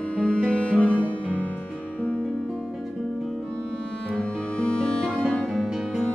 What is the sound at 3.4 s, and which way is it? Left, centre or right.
Music, centre.